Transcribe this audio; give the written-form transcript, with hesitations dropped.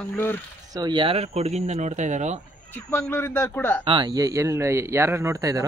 Mangaluru. So ಯಾರ್ಯಾರು ಕೊಡಗಿಂದ ನೋಡ್ತಾ ಇದ್ದಾರೋ, ಚಿಕ್ಕಮಂಗ್ಳೂರಿಂದ ಕೂಡ. ಎಲ್ಲಿ ಯಾರ್ಯಾರು ನೋಡ್ತಾ ಇದ್ದಾರೋ.